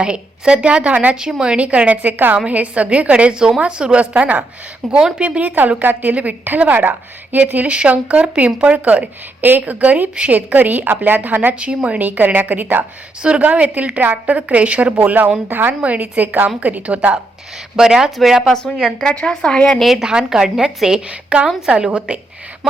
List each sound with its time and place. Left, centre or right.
0.0 s a woman's voice: right
4.8 s speech: centre
5.2 s a woman's voice: right
5.5 s a woman's voice: right
11.5 s a woman's voice: right
13.2 s a woman's voice: right
14.3 s a woman's voice: right
17.7 s a woman's voice: centre
18.8 s a woman's voice: centre
19.4 s speech: left
20.0 s a woman's voice: centre
21.1 s a woman's voice: right